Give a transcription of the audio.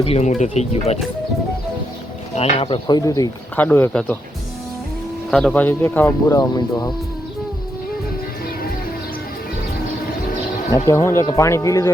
એટલે મોટો થઈ ગયું પાછું. અહીંયા આપણે ખોઈ દીધું, ખાડો એક હતો, ખાડો પાછો દેખાવા બુરાવા માંડ્યો. હવે અત્યારે શું છે કે પાણી પી લીધું.